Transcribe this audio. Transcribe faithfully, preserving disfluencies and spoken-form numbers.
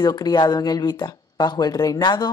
Criado en Elvita, bajo el reinado.